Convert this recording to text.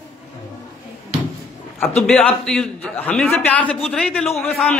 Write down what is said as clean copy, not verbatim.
अब तो हम इनसे प्यार से पूछ रहे थे लोगों के सामने।